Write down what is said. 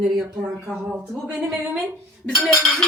Yapılan kahvaltı. Bu benim evimin, bizim evimizin.